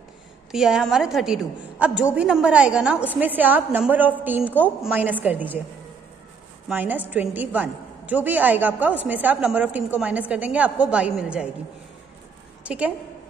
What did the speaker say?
तो ये आया हमारा 32। अब जो भी नंबर आएगा ना उसमें से आप number of team को माइनस कर दीजिए, -21 जो भी आएगा आपका उसमें से आप number of team को माइनस कर देंगे, आपको y मिल जाएगी, ठीक है।